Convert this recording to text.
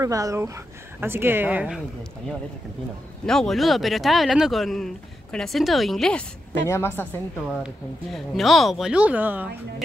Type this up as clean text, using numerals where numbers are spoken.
Probado. Así que... Estaba hablando en español, es argentino. No, boludo, pero estaba hablando con acento inglés. Tenía más acento argentino que... No, boludo.